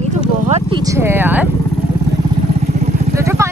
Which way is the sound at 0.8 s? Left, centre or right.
Centre.